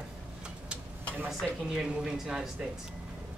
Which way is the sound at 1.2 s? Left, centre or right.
Centre.